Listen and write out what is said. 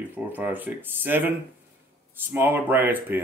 4, 5, 6, 7 smaller brass pins.